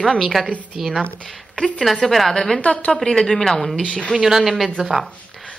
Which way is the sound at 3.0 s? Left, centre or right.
Centre.